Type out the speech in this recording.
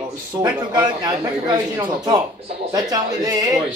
Petrol goes in on the top. That's only there.